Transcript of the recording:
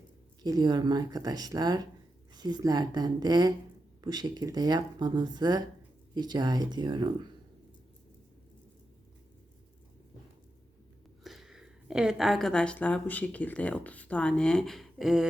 Geliyorum arkadaşlar. Sizlerden de bu şekilde yapmanızı rica ediyorum. Evet arkadaşlar, bu şekilde 30 tane.